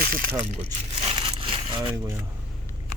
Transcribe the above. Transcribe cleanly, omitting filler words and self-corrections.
테스트한 거지. 아이고야.